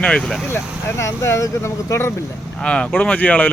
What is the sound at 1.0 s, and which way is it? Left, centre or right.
Speech, left.